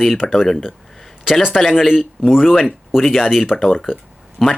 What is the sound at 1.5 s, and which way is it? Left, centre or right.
Speech, centre.